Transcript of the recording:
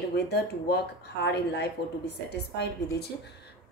Whether to work hard in life or to be satisfied with his.